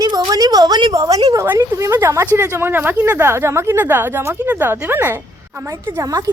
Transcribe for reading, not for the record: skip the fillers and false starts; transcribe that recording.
বাবানি বাবানি বাবানি বাবানি, তুমি আমার জামা ছিঁড়েছো, আমার জামা কিনে দাও, জামা কিনে দাও, জামা কিনে দাও, দেবে না? আমার একটা জামা।